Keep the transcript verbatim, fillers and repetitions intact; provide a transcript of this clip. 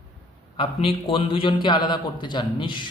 আপনি কোন দুজনকে আলাদা করতে চান? নিঃ।